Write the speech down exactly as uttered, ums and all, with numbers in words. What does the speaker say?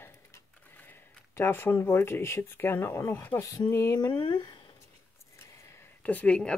Davon wollte ich jetzt gerne auch noch was nehmen. Deswegen,